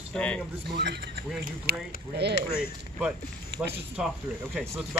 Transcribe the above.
Filming of this movie, we're gonna do great. We're gonna do great. But let's just talk through it. Okay, so it's about.